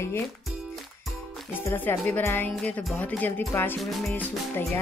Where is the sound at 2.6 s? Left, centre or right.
Left.